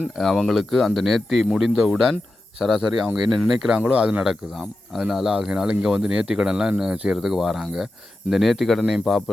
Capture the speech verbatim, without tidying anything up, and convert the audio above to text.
அவங்களுக்கு அந்த நேர்த்தி முடிந்தவுடன் சராசரி அவங்க என்ன நினைக்கிறாங்களோ அது நடக்குதாம். அதனால் ஆகையினால இங்கே வந்து நேர்த்தி கடன்லாம் செய்கிறதுக்கு வராங்க. இந்த நேர்த்தி கடனையும் பார்ப்ப.